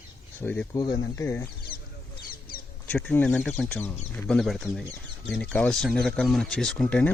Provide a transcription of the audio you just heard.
So ఇది ఎక్కువగా ఏంటంటే చెట్లను ఏంటంటే కొంచెం ఇబ్బంది పెడుతుంది. దీనికి కావాల్సిన అన్ని రకాలు మనం చేసుకుంటేనే.